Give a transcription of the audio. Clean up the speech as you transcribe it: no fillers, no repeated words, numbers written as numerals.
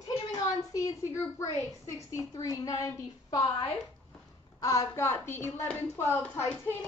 Continuing on CNC Group Break 6395. I've got the 11-12 Titanium.